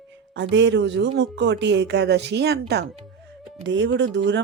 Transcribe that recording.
అదే రోజు ముక్కోటి ఏకాదశి అంటాం. దేవుడు దూరం.